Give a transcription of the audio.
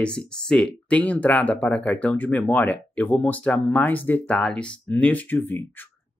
C tem entrada para cartão de memória, eu vou mostrar mais detalhes neste vídeo.